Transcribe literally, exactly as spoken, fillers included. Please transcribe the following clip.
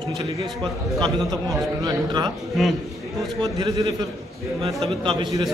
चली गई। उसके बाद काफ़ी दिन तक मैं हॉस्पिटल में एडमिट रहा। तो उसके बाद धीरे धीरे फिर मैं तबीयत काफ़ी सीरियस।